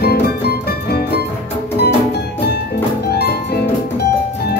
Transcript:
(no speech)